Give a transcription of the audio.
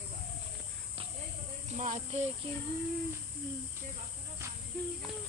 মাঠে কি।